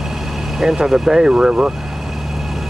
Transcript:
Into the Bay River.